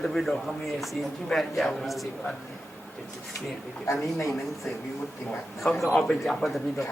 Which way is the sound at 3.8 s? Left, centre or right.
Left.